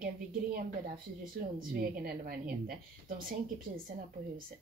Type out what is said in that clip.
Vid Grenby där, Fyrislundsvägen eller vad den heter. De sänker priserna på huset.